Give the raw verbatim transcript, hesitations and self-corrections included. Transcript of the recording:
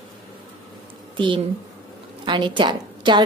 तीन आणि चार. चार.